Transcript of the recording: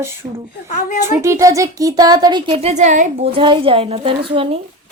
শুরু। ছুটিটা যে কি তাড়াতাড়ি কেটে যায় বোঝাই যায় না, তাই না সুহানি?